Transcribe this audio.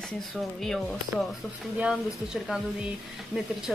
Nel senso, io sto studiando, sto cercando di metterci.